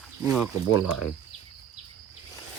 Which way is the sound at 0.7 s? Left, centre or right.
Left.